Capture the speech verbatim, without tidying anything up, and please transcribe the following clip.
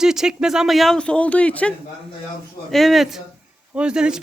Çekmez ama yavrusu olduğu için. Aynen, karnında yavrusu var. Evet. O yüzden hiç.